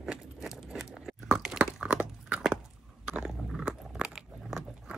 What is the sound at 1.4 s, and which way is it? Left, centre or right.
Chewing, centre.